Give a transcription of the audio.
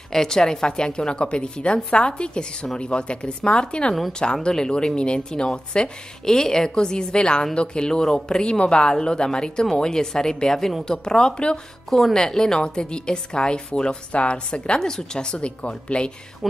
C'era infatti anche una coppia di fidanzati che si sono rivolti a Chris Martin annunciando le loro imminenti nozze e così svelando che il loro primo ballo da marito e moglie sarebbe avvenuto proprio con le note di A Sky Full of Stars, grande successo dei Coldplay.